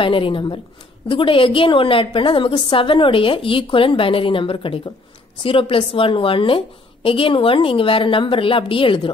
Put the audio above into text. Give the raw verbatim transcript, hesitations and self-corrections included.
Binary number. இது கூட again one add பண்ணால் நமக்கு செவனுடைய equivalent binary number கிடைக்கும். Zero plus one ஒன்னு, எகெயின் ஒன், இங்கே வேற நம்பர் இல்லை, அப்படியே எழுதுறோம்.